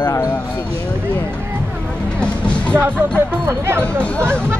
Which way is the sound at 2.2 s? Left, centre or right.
Centre.